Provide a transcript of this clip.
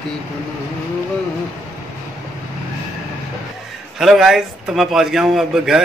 Hello guys, तो मैं पहुंच गया हूं अब घर।